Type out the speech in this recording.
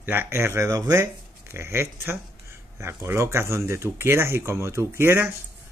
La R2B, que es esta, la colocas donde tú quieras y como tú quieras.